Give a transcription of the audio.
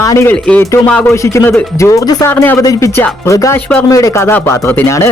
കാണികൾ ഏറ്റവും ആഘോഷിക്കുന്നത് ജോർജ് സാറിനെ അവതരിപ്പിച്ച പ്രകാശ് വർമ്മയുടെ കഥാപാത്രത്തിനാണ്.